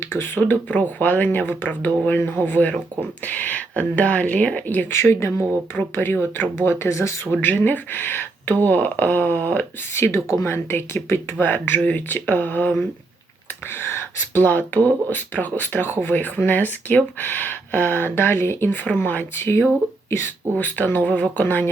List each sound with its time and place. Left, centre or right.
0.2 s a woman's voice: left
4.9 s speech: left
5.9 s speech: left
6.8 s speech: left
7.3 s a woman's voice: left
14.3 s speech: left
18.9 s a woman's voice: left
19.4 s speech: left
20.6 s a woman's voice: left